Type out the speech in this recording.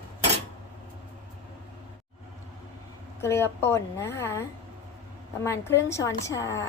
เกลือป่นนะคะ ประมาณครึ่งช้อนชา